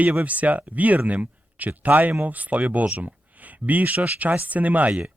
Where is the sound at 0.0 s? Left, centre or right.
Right.